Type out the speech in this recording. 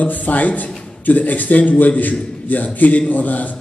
Fight to the extent where they are killing others.